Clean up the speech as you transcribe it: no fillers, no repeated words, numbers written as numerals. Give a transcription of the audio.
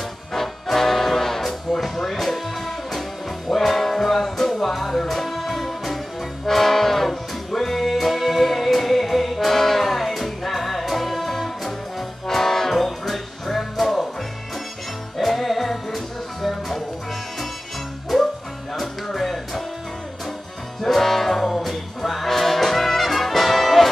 Footbridge way across the water. Oh, she weighed 99. The old bridge trembled and disassembled. Whoop, dumped her in, took home each ride.